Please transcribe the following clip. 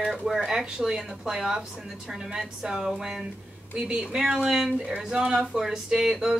We're actually in the playoffs in the tournament, so when we beat Maryland, Arizona, Florida State, those